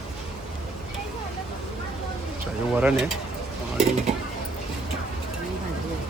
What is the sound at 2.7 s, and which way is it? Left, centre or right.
Speech, centre.